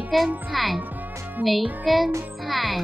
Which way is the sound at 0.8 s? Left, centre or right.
Right.